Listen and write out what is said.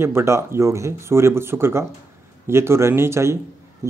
ये बड़ा योग है सूर्य बुध शुक्र का, ये तो रहना ही चाहिए।